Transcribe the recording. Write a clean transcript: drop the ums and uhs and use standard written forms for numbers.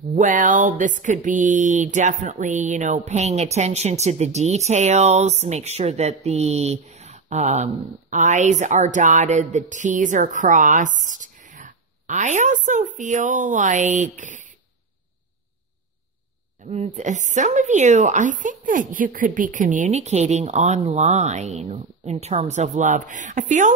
well. This could be definitely, you know, paying attention to the details, make sure that the I's are dotted, the T's are crossed. I also feel like some of you, I think that you could be communicating online in terms of love. I feel